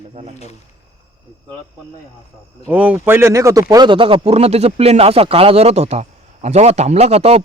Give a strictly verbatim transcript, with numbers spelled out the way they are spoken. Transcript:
कळत पण नाही हा साप. हो, पहिले नाही का तो पळत होता का, पूर्ण त्याचं प्लेन असा काळा जरत होता आणि जेव्हा थांबला का तेव्हा.